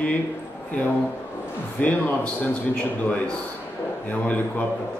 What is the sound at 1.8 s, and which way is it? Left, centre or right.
Speech, left.